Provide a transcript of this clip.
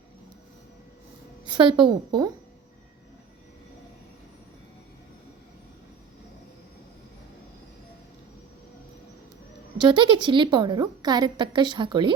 ಸ್ವಲ್ಪ ಉಪ್ಪು, ಜೊತೆಗೆ ಚಿಲ್ಲಿ ಪೌಡರು ಖಾರಕ್ಕೆ ತಕ್ಕಷ್ಟು ಹಾಕೊಳ್ಳಿ.